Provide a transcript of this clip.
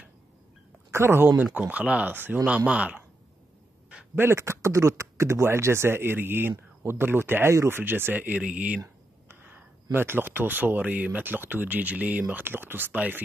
كرهوا منكم خلاص، y en a marre. بالك تقدروا تكذبوا على الجزائريين وتضلوا تعايروا في الجزائريين. ما تلقتو صوري، ما تلقتو جيجلي، ما تلقتو سطايفي.